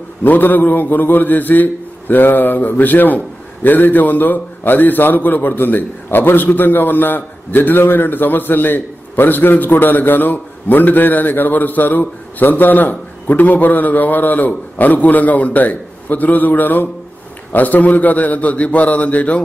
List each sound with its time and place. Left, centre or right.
0.2 s a man's voice: left